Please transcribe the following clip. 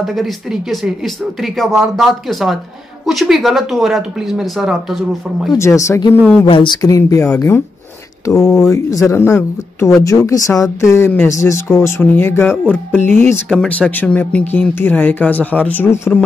अगर इस तरीके से, इस तरीका वारदात के साथ कुछ भी गलत हो रहा है तो प्लीज़ मेरे साथ राब्ता ज़रूर फरमाइए। तो जैसा कि मैं मोबाइल स्क्रीन पे आ गया हूँ, तो ज़रा ना तवज्जो के साथ मैसेज को सुनिएगा और please comment section में अपनी कीमती राय का इज़हार ज़रूर फरमाइए।